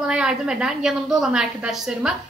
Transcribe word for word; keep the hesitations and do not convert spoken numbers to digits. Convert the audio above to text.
Bana yardım eden, yanımda olan arkadaşlarıma.